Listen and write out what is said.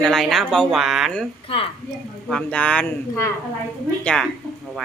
อะไรนะเบาหวาน ค่ะ ความดัน ค่ะ จ้ะเบาหวาน